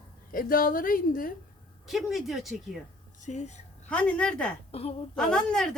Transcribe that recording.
Dağlara indim. Kim video çekiyor? Siz? Hani nerede? Aha burada. Anan nerede?